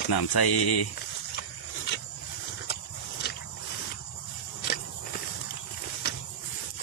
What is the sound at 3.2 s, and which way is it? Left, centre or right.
Vehicle, left.